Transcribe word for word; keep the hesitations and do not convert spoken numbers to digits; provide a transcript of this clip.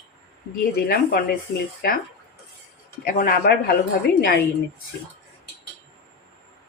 দিয়ে দিলাম কনডেন্স মিল্কটা। এখন আবার ভালোভাবে নাড়িয়ে নিচ্ছি।